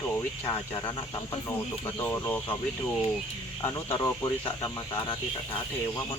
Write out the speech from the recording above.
Vijjācaraṇasampanno sugato lokavidū anuttaro purisadammasārathi satthā devamanu